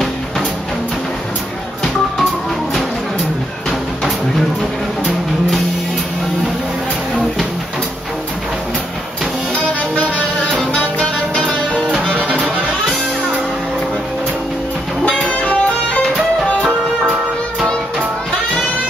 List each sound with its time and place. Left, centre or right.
9.9 s music: left
12.1 s music: right
15.0 s music: left